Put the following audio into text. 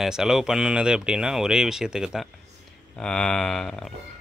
செலவு பண்ணுனது அப்படின்னா ஒரே விஷயத்துக்கு தான்.